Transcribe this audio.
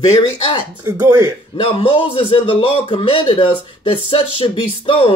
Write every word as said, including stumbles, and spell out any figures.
Very act. Go ahead. Now Moses in the law commanded us that such should be stoned.